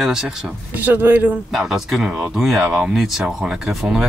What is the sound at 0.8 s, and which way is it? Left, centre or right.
Speech, right.